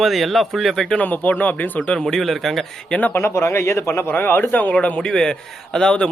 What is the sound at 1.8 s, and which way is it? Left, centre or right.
Speech, centre.